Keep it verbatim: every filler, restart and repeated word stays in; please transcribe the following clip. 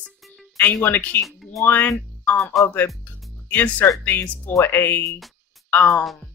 And you wanna keep one, um, of the insert things for a, um,